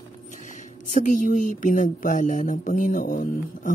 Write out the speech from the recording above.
Sa gayo'y pinagpala ng Panginoon ang